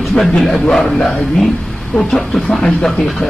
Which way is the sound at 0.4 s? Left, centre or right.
Centre.